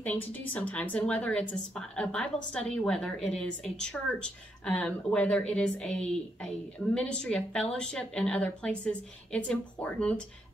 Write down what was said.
Thing to do sometimes. And whether it's a Bible study, whether it is a church, whether it is a ministry of fellowship in other places, it's important.